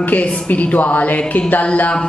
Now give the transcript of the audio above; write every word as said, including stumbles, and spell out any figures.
Anche spirituale, che dalla